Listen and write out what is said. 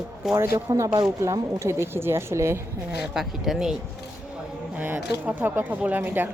পরে যখন আবার উঠলাম, উঠে দেখি যে আসলে পাখিটা নেই। তো কথা কথা বলে আমি ডাকলাম।